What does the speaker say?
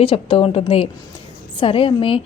చెప్తూ ఉంటుంది. సరే అమ్మి.